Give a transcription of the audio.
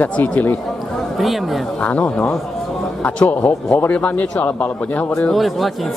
Sa cítili? Príjemne. Áno, no. A čo, hovoril vám niečo, alebo nehovoril? Hovoril po latinsky.